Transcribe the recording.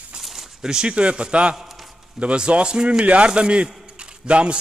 Rešitev je pa ta, da vas z 8 milijardami dam.